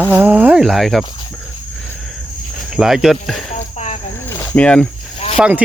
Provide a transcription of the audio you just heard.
ายหลายครับ หลายจด เมียนฟัง